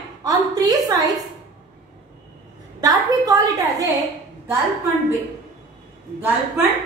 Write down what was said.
On three sides, that we call it as a gulf and bay. Gulf and